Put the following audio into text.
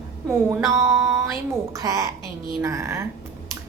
หมูน้อย หมูแคระอย่างนี้นะ